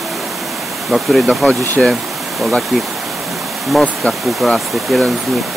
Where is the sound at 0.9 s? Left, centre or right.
Centre.